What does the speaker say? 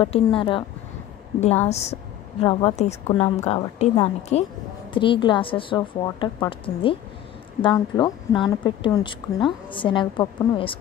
1.5 glass రవ్వ తీసుకున్నాం కాబట్టి దానికి 3 glasses of water పడుతుంది. దాంట్లో నానబెట్టి ఉంచుకున్న శనగపప్పును వేసుకో.